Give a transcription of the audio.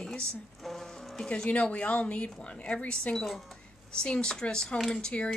Because you know we all need one. Every single seamstress, home interior.